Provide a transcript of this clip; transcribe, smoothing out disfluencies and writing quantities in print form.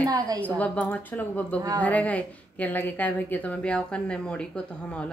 सो बब्बा हूँ अच्छा लगो, बब्बा के घरे गए, कहने लगे, "काय भैया तुम्हें ब्याह करने मोड़ी को?" तो हम।